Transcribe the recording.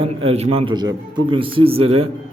Ben Ercüment Hoca. Bugün sizlere